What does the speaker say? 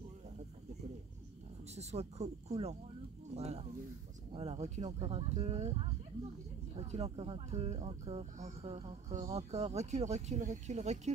Faut que ce soit coulant. Voilà. Voilà, recule encore un peu. Recule encore un peu, encore, encore, encore, encore. Recule, recule, recule, recule.